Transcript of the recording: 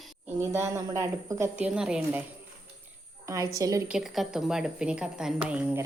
ഇനി ഇതാ നമ്മുടെ അടുപ്പ് കത്തിയോന്ന് അറിയണ്ടേ? ആഴ്ചയിലൊരിക്കലൊക്കെ കത്തുമ്പോൾ അടുപ്പിന് കത്താൻ ഭയങ്കര.